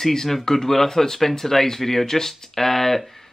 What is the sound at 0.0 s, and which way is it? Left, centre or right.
Speech, centre.